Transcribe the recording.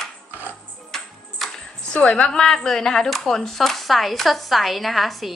สวยมากๆเลยนะคะ ทุกคนสดใสสดใสนะคะ สี